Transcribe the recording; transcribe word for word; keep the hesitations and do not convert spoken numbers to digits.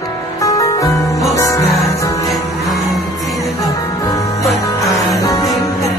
Most guys don't let I feel love, but I don't think that.